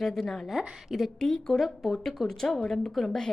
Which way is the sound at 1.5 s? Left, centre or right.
Centre.